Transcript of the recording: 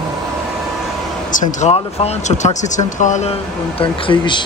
Zentrale fahren, zur Taxizentrale, und dann kriege ich